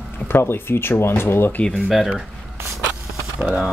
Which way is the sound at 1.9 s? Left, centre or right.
Centre.